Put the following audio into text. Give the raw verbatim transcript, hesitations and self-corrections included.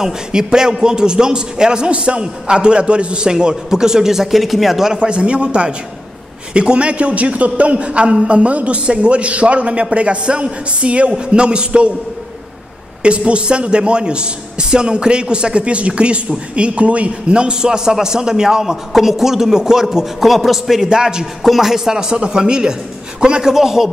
E pregam contra os dons, elas não são adoradores do Senhor, porque o Senhor diz: aquele que me adora faz a minha vontade. E como é que eu digo que estou tão amando o Senhor e choro na minha pregação, se eu não estou expulsando demônios, se eu não creio que o sacrifício de Cristo inclui não só a salvação da minha alma, como o curo do meu corpo, como a prosperidade, como a restauração da família? Como é que eu vou roubar?